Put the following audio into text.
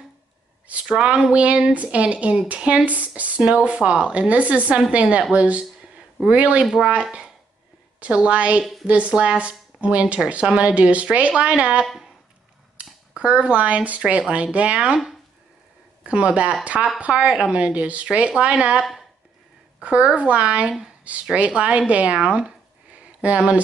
Strong winds and intense snowfall. And this is something that was really brought to light this last winter. So I'm going to do a straight line up, curved line, straight line down. Come about top part, I'm going to do a straight line up, curved line, straight line down. And then I'm going to